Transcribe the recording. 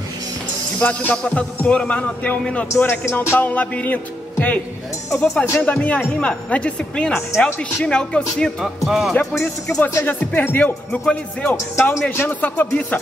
Debaixo da pata do touro, mas não tem um minotauro, aqui não tá um labirinto. Ei, eu vou fazendo a minha rima na disciplina, é autoestima, é o que eu sinto. E é por isso que você já se perdeu no Coliseu, tá almejando sua cobiça.